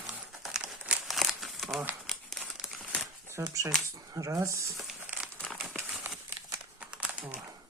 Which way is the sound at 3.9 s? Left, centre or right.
Right.